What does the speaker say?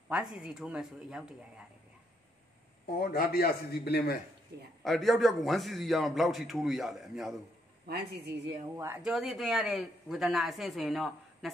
1cc ထိုးမယ်ဆိုအယောက်100ရတယ်ဗျာ ။ဩဒါ100 cc ပလင်းပဲ 100 အဲတယောက်တယောက်ကို 1cc ရအောင်ဘယ်လောက်ထိထိုးလို့ရလဲအများဆုံး 1cc စီဟိုကအကျော်စီသွင်းရတဲ့ဝေဒနာအဆင့်ဆိုရင်တော့။